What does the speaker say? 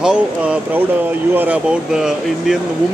How proud you are about the Indian women?